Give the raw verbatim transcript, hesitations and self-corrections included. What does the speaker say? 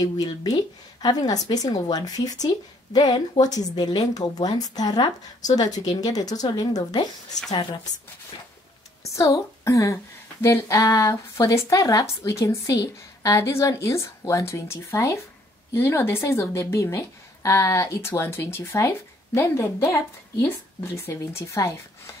Will be having a spacing of one fifty. Then what is the length of one stirrup, so that we can get the total length of the stirrups. So then uh, for the stirrups, we can see uh, this one is one twenty-five. You know the size of the beam, eh? Uh, it's one twenty-five. Then the depth is three seventy-five.